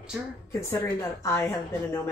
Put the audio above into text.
Sure. Considering that I have been a nomad